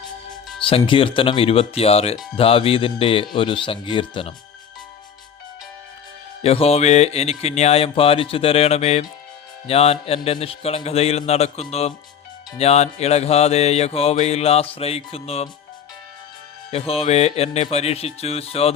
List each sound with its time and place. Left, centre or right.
0.6 s mantra: left
6.4 s mantra: left
16.7 s mantra: left